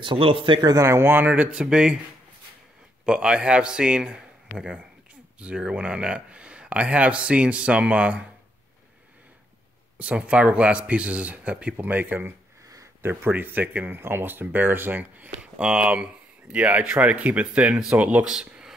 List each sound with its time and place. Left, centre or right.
0.0 s speech: right
0.6 s speech: right
0.8 s speech: right; by 2.0 s centre
3.1 s speech: centre
9.9 s speech: centre
12.6 s a sound: right
13.0 s speech: right
18.3 s a sound: centre